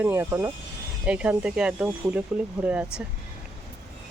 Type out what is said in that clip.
এখনো, এইখান থেকে একদম ফুলে ফুলে ভরে আছে।